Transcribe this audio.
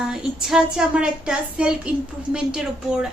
ইচ্ছা আছে আমার একটা সেলফ ইমপ্রুভমেন্টের ওপর।